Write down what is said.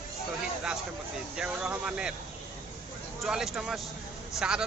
শহীদ রাষ্ট্রপতি জিয়াউর রহমানের 44তম শাহাদত।